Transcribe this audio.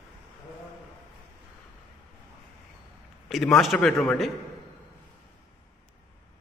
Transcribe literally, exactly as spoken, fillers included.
ఇది master bedroom అండి.